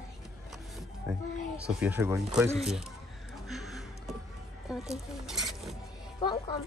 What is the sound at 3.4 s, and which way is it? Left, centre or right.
Music, centre.